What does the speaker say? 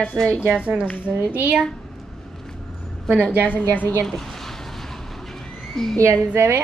Ya se nos hizo el día. Bueno, ya es el día siguiente. Y así se ve.